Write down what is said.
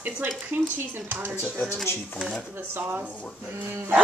It's like cream cheese and powdered sugar. That's a cheap one. The sauce.